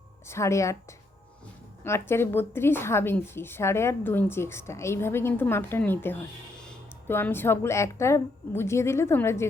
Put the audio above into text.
8.5, 8 4 32, half inch, 8.5, 2 ইঞ্চি extra. এইভাবে কিন্তু মাপটা নিতে হয়। তো আমি সবগুলো একটা বুঝিয়ে দিলে তোমরা যে।